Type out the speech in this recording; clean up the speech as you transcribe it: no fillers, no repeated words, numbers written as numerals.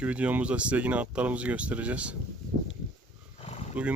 Videomuzda size yine atlarımızı göstereceğiz. Bugün